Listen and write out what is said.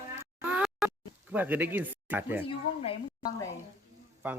คือว่าคือได้กินสัตว์เนี่ย มึงสิอยู่วงไหนมึงฟังไหน ฟัง